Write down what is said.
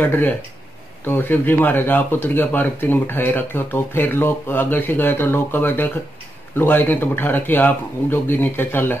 चढ़ रहे। तो शिव जी महाराज आप उतर गया, पार्वती ने बिठाए रखे। तो फिर लोग आगे से गए तो लोग कहे देख लुगाई ने तो बिठा रखी, आप जोगी नीचे चल।